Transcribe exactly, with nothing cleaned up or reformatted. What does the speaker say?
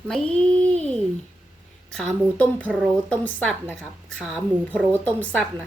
นี่ ขาหมูต้มพะโล้ต้มแซ่บนะครับ ขาหมูพะโล้ต้มแซ่บนะ